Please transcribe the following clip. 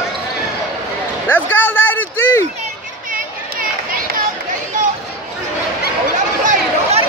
Let's go, Lady D.